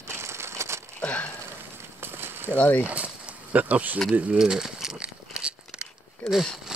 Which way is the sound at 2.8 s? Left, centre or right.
Right.